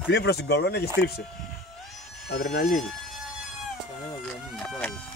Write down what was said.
Πήγαινε προς την κολόνα και στρίψε. Αδρεναλίνη. Κανένα διαμήνυ, πάλι.